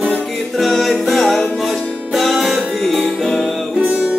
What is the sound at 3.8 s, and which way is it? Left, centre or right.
Music, right.